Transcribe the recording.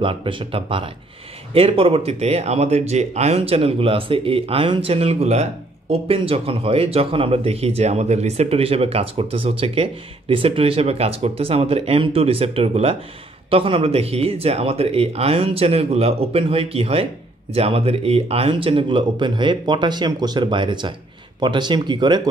Blood প্রেশারটা বাড়ায়। এর পরবর্তীতে আমাদের যে আয়ন চ্যানেলগুলো আছে, এই আয়ন চ্যানেলগুলো ওপেন যখন হয়, যখন আমরা দেখি যে আমাদের রিসেপ্টর হিসেবে কাজ করতেছে হচ্ছে কে, রিসেপ্টর হিসেবে কাজ করতেছে আমাদের M2 রিসেপ্টরগুলা, তখন আমরা দেখি যে আমাদের এই আয়ন চ্যানেলগুলো ওপেন হয়ে কি হয়, যে আমাদের এই আয়ন চ্যানেলগুলো ওপেন হয়ে পটাশিয়াম কোষের বাইরে যায়। পটাশিয়াম কি করে?